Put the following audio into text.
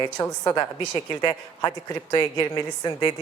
Çalışsa da bir şekilde hadi kriptoya girmelisin dedi.